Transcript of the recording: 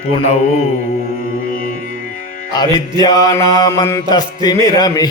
పునౌ. అవిద్యానామంతస్తిమిరమిహిర.